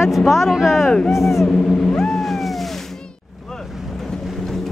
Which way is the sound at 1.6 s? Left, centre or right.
Centre.